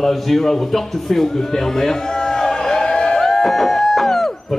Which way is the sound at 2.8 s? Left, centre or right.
Left.